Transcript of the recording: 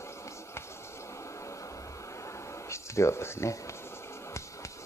質量ですね。